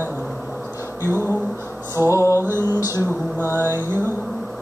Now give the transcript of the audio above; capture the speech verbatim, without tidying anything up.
You fall into my you.